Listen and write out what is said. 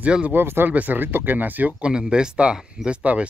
Ya les voy a mostrar el becerrito que nació de esta.